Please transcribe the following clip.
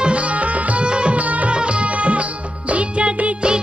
जीजा जी।